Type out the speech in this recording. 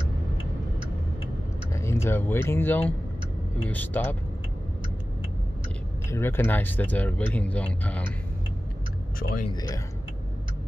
And in the waiting zone, it will stop. It recognizes that the waiting zone drawing there.